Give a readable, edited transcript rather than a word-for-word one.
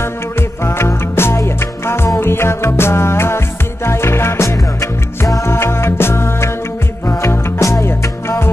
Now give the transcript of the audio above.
River, aye, how we a go cross it island? Jordan River, aye, how.